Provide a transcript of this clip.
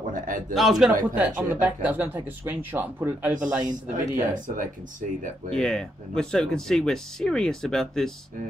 Want to add the I was going to put that on the back. Okay. I was going to take a screenshot and put it overlay into the video. So they can see that we're... Yeah, so we can see we're serious about this.